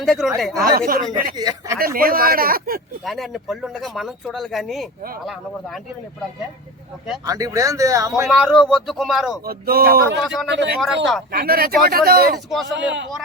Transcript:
దగ్గర ఉంటాయి, వాళ్ళ దగ్గర ఉండవు. అంటే మేము ఆడా? కానీ అన్ని పళ్ళు ఉండగా మనం చూడాలి కానీ అలా అనకూడదు ఆంటీ. నేను ఎప్పుడంటే ఓకే. అంటే ఇప్పుడు ఏంది అమ్మాయి? కుమారు వద్దు, కుమారు వద్దు. ఎవరి కోసం నేను పోరాడతా. నన్ను రెచ్చగొట్టొద్దు. లేడీస్ కోసం నేను పోరాడతా.